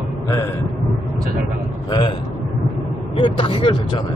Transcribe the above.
네. 진짜 잘 나간다. 네. 이거 딱 해결됐잖아요.